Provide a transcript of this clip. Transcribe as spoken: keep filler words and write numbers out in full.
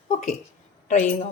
Okay, try ചെയ്ത്.